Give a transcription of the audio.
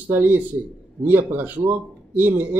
Столицей не прошло, имя.